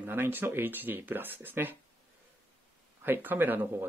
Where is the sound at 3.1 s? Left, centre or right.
Right.